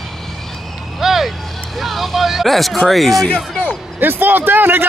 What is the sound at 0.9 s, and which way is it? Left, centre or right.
Vehicle, centre.